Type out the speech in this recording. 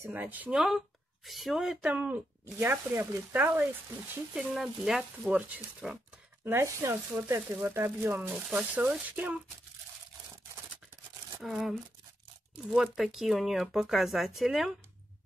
Начнем. Все это я приобретала исключительно для творчества. Начнем с вот этой вот объемной посылочки. Вот такие у нее показатели.